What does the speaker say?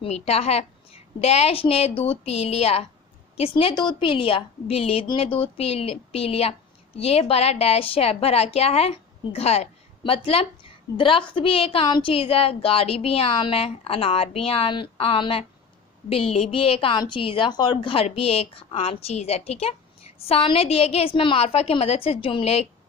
मीठा है। डैश ने दूध पी लिया। किसने दूध पी लिया? बिल्ली ने दूध पी लिया। ये बड़ा डैश है। बड़ा क्या है? घर। मतलब दरख्त भी एक आम चीज़ है, गाड़ी भी आम है, अनार भी आम है, बिल्ली भी एक आम चीज़ है और घर भी एक आम चीज़ है। ठीक है, सामने दिए गए इसमें मारफा की मदद से जुमले।